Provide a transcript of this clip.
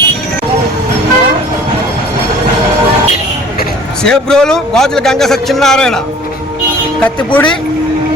Chebrolu Gajula Ganga Satyanarayana, Kathipudi.